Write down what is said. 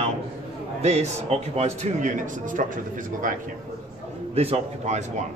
Now, this occupies 2 units of the structure of the physical vacuum. This occupies 1.